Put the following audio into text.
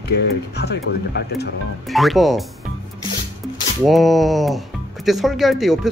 이렇게 파져 있거든요, 빨대처럼. 대박. 와, 그때 설계할 때 옆에.